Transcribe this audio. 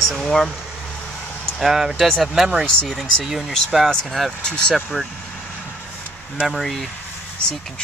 And warm. It does have memory seating, so you and your spouse can have two separate memory seat controls.